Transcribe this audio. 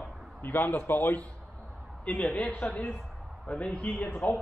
Wie warm das bei euch in der Werkstatt ist. Weil wenn ich hier jetzt rauf